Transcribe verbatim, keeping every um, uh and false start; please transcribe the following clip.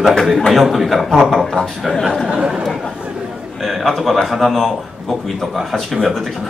だけで、今よん組からパラパラと拍手がありました。えー、後から花のご組とかはち組が出てきま